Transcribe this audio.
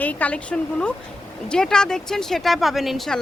এই কালেকশনগুলো যেটা দেখছেন সেটাই পাবেন ইনশাল্লাহ।